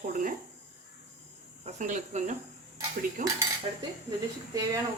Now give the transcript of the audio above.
போடுங்க, பசங்களுக்கு கொஞ்சம் பிடிக்கும். அடுத்து இந்த டிஷ்ஷுக்கு தேவையான.